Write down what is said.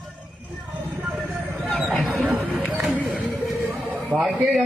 Bharatiya.